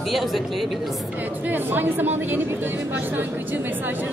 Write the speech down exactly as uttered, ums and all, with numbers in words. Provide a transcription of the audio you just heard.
Diye özetleyebiliriz. Evet, Tülay Hanım, aynı zamanda yeni bir dönemin başlangıcı mesajları.